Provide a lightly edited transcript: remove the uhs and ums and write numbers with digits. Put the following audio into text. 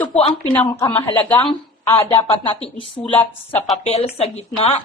Ito po ang pinakamahalagang dapat nating isulat sa papel sa gitna.